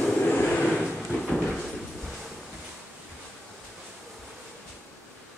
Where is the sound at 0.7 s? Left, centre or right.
Centre.